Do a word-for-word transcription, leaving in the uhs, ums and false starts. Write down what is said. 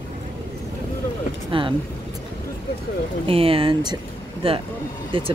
Um, and the it's a